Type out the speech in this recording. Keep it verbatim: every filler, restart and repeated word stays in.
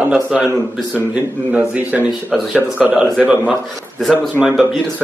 Anders sein und ein bisschen hinten, da sehe ich ja nicht. Also ich habe das gerade alles selber gemacht. Deshalb muss ich meinen Barbier des